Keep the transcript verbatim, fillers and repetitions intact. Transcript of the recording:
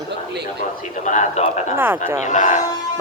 สถานีนครศรีธรรมราชต่อไปทาง น่าจะ สถานียะลา